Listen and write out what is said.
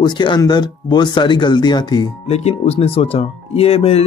उसके अंदर बहुत सारी गलतियां थी, लेकिन उसने सोचा ये मेरे